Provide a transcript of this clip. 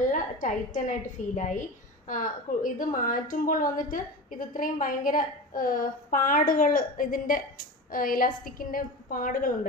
ടൈറ്റനായിട്ട് ഫീലായി. ഇത് മാറ്റുമ്പോൾ വന്നിട്ട് ഇത് ഇത്രയും ഭയങ്കര പാടുകൾ, ഇതിന്റെ ഇലാസ്റ്റിക്കിന്റെ പാടുകളുണ്ട്.